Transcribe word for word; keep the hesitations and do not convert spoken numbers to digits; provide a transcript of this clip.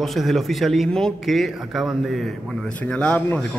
Voces del oficialismo que acaban de, bueno, de señalarnos, de